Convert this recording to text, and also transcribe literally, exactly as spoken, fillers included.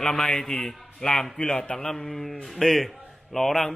Năm nay thì làm quy lờ tám lăm đê nó đang.